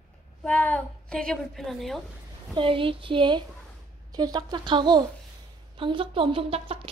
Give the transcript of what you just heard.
와우, 되게 불편하네요. 자, 여기 뒤에 저 딱딱하고 방석도 엄청 딱딱해.